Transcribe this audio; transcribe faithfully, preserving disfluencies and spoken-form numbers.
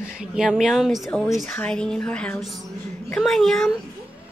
Yum Yum is always hiding in her house. Come on, Yum.